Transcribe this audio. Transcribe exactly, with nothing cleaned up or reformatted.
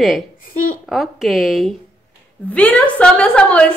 Sim. Ok. Viram só, meus amores?